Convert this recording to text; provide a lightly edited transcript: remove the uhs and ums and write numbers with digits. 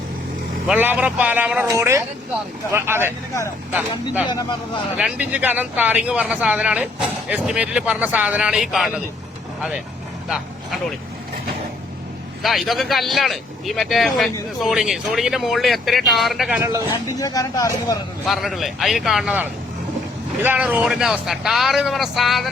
Vellambram പാലാമ്പ്രം road. അതെ, 2 inch കനം tarring പറഞ്ഞ സാധനമാണ്, എസ്റ്റിമേറ്റിൽ പറഞ്ഞ സാധനമാണ് ഈ കാണുന്നത്. അതെ, ദാ കണ്ടോളി. ഇതൊക്കെ കല്ലാണ്. ഈ മറ്റേ സോളിങ്ങിന്റെ മുകളിൽ എത്ര ടാറിന്റെ കനമുള്ളത് പറഞ്ഞിട്ടുള്ളത് അതിന് കാണുന്നതാണ്. ഇതാണ് റോഡിന്റെ അവസ്ഥ. ടാർ എന്ന് പറഞ്ഞ സാധനം.